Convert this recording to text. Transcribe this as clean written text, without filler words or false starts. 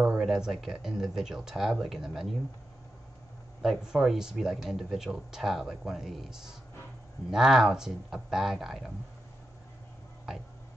It as like an individual tab, like in the menu. Like before, it used to be like an individual tab, like one of these. Now it's in a bag item. I